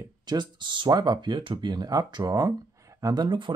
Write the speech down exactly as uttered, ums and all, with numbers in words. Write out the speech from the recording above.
Just swipe up here to be in the app drawer and then look for